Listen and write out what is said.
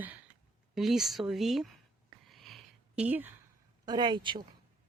Лісові і Рейчел.